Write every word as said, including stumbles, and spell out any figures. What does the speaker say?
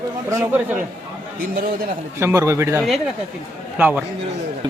प्रणव करे सगळं. तीन बरोबर होते ना खाली. शंभर रुपये बीट झालं. फ्लावर.